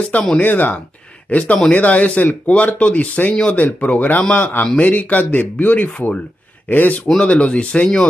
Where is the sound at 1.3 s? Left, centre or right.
Left.